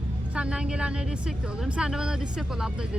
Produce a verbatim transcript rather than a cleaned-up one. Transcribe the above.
Senden gelenlere destek de olurum. Sen de bana destek ol abla dedi.